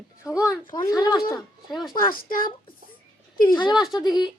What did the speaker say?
সখন 5:30, 5:30। 5:30। 5:30 দিকে।